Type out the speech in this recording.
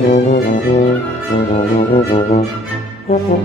(no speech)